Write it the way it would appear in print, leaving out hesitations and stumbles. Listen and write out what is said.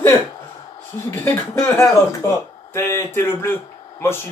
Je suis quelle couleur encore? T'es le bleu. Moi je suis.